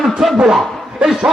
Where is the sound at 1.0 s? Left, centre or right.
Right.